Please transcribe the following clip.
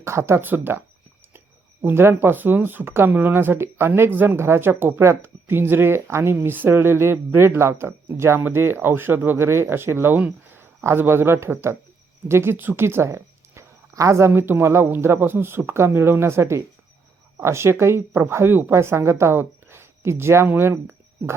खातातसुद्धा. उंदरांपासून सुटका मिळवण्यासाठी अनेक जण घराच्या कोपऱ्यात पिंजरे आणि मिसळलेले ब्रेड लावतात, ज्यामध्ये औषध वगैरे असे लावून आजूबाजूला ठेवतात, जे की चुकीचं आहे. आज आम्ही तुम्हाला उंदरापासून सुटका मिळवण्यासाठी असे काही प्रभावी उपाय सांगत आहोत की ज्यामुळे.